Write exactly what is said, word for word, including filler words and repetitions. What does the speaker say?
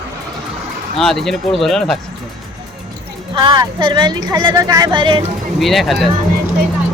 हा, त्याच्याने पोट भरलं ना साक्षी. हा, सर्वांनी खाल्लं तर काय भरेल? मी नाही खाल्लं.